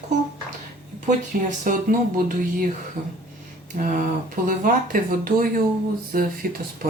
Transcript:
І потім я все одно буду їх поливати водою з фітоспорином.